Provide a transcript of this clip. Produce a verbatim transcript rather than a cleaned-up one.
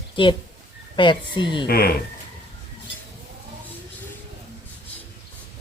เจ็ดแปดสี่ อืม